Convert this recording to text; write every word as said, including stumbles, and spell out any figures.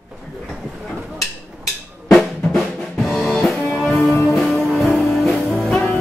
(no speech)